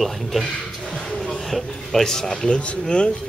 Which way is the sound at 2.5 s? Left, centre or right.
Left.